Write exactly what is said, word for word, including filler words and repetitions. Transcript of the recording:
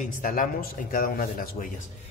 Instalamos en cada una de las huellas.